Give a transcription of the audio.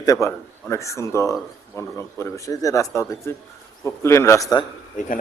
নিতে পারেন। অনেক সুন্দর মনোরম পরিবেশ। এই যে রাস্তাও দেখছি, খুব ক্লিন রাস্তা এখানে।